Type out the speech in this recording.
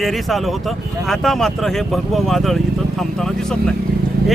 जेरीस आलं होतं. आता मात्र हे भगवं वादळ इथं थांबताना दिसत नाही.